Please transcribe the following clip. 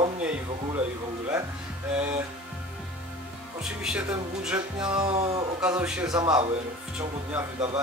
Mnie i w ogóle, i w ogóle. Oczywiście ten budżet no, okazał się za mały. W ciągu dnia wydawałem.